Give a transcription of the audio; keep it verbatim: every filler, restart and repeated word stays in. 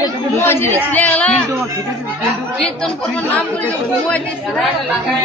ঘুমাইছে ছেলেগুলা, কীর্তন করবো নাম করে ঘুমাইতেছে।